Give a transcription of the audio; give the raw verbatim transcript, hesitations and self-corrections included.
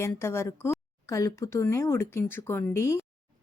వరకు కలుపుతూనే ఉడికించుకోండి.